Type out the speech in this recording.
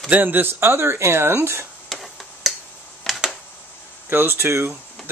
Then this other end goes to the